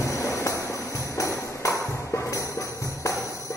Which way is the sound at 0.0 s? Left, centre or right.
Left.